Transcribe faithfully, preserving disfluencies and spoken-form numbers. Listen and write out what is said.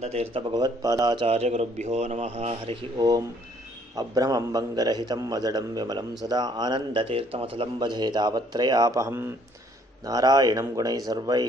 ತೀರ್ಥಭಗವತ್ಪಾದಾಚಾರ್ಯಗುರುಭ್ಯೋ ನಮಃ. ಹರಿಃ ಓಂ. ಅಭ್ರಮಂ ಭಂಗರಹಿತಂ ಅಜಡಂ ವಿಮಲಂ ಸದಾ ಆನಂದತೀರ್ಥಮತಲಂ ಭಜೆ ತಾಪತ್ರಯಾಪಹಂ. ನಾರಾಯಣಂ ಗುಣೈಃ ಸರ್ವೈಃ.